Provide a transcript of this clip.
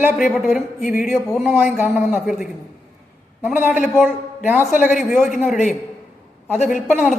എല്ലാ പ്രിയപ്പെട്ടവരും ഈ വീഡിയോ പൂർണ്ണമായും കാണണമെന്ന് അഭ്യർത്ഥിക്കുന്നു. നമ്മുടെ നാട്ടിലിപ്പോൾ രാസലഹരി ഉപയോഗിക്കുന്നവരുടെയും അത് വിൽപ്പന.